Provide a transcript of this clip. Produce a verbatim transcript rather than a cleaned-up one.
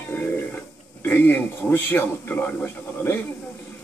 えー、田園コロシアムってのがありましたからね。